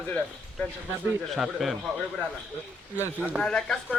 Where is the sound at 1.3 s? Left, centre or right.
Centre.